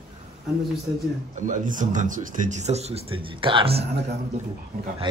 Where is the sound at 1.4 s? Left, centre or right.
Right.